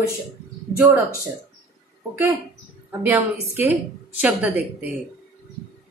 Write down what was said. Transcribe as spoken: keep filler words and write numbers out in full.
जोड़ अक्षर। ओके, अभी हम इसके शब्द देखते हैं।